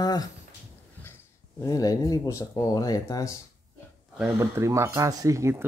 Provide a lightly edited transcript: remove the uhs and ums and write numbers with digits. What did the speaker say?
Inilah ini libur sekolah ya Tas. Kayak berterima kasih gitu.